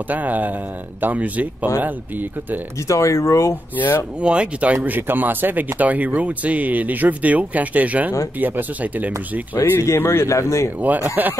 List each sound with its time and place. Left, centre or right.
0.1 s speech: right
2.9 s speech: left
3.7 s speech: left
4.2 s speech: centre
4.8 s speech: right
9.8 s speech: left
11.1 s speech: right